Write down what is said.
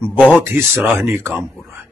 बहुत ही सराहनीय काम हो रहा है।